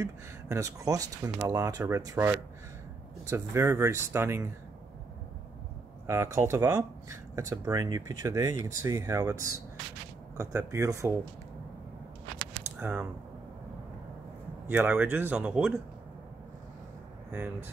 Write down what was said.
And it's crossed with an Alata Redthroat. It's a very, very stunning cultivar. That's a brand new picture there. You can see how it's got that beautiful yellow edges on the hood. And